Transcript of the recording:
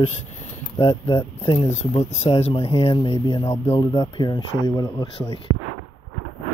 That thing is about the size of my hand maybe, and I'll build it up here and show you what it looks like.